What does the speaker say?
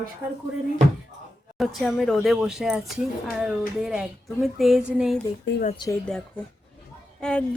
পরিষ্কার করে নিই। হচ্ছে আমি রোদে বসে আছি, আর রোদের একদমই তেজ নেই, দেখতেই পাচ্ছ। এই দেখো একদম।